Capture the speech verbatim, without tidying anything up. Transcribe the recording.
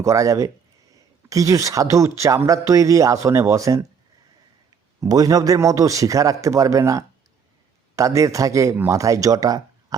করা যাবে। কিছু সাধু চামড়ার তৈরি আসনে বসেন। বৈষ্ণবদের মতো শিখা রাখতে পারবে না, তাদের থাকে মাথায় জটা।